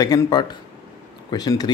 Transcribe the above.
Second part, question 3.